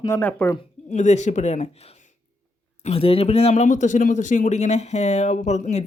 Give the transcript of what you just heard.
എന്ന് പറഞ്ഞാൽ എപ്പോഴും ദേഷ്യപ്പെടുകയാണ്. അത് കഴിഞ്ഞ് പിന്നെ നമ്മളെ മുത്തശ്ശനും മുത്തശ്ശിയും കൂടി ഇങ്ങനെ.